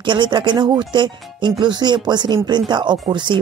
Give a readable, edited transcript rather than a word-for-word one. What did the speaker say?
Cualquier letra que nos guste, inclusive puede ser imprenta o cursiva.